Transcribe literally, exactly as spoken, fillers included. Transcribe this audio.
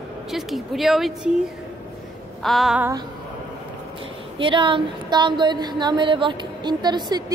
V Českých Budějovicích a jedám tamhle, nám jede vlak Intercity.